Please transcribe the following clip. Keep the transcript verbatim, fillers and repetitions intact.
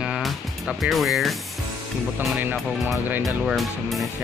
Nga Tupperware. Butang rin ako mga grindal worms mo na siya.